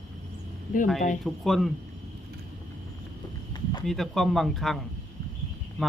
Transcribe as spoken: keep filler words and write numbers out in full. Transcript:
ลืมไป ให้ทุกคน มีแต่ความมั่งคั่ง